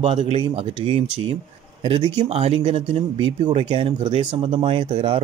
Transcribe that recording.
ബാധകളെയും അകറ്റുകയും ചെയ്യും. രതിക്കും ആലിംഗനത്തിനും BP കുറയ്ക്കാനും ഹൃദയ സംബന്ധമായ തകരാറ്.